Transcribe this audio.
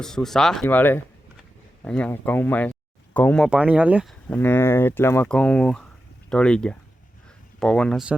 છું સા વાળે. અહીંયા ઘઉંમાં પાણી હાલે અને એટલામાં ઘઉં ટળી ગયા. પવન હશે.